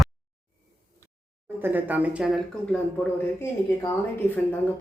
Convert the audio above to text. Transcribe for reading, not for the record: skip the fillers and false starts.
தமிழ் சேனலுக்கு உங்களை அன்போடு இருக்கு. இன்றைக்கி காலை டிஃபன் தாங்க.